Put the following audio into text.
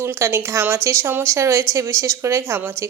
চুলকানি ঘামাচির সমস্যা রয়েছে, বিশেষ করে ঘামাচি।